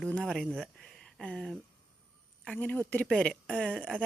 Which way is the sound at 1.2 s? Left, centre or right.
Centre.